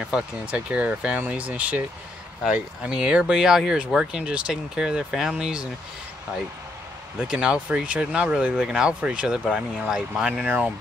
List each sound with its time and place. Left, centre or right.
0.0 s speech: centre
7.2 s speech: centre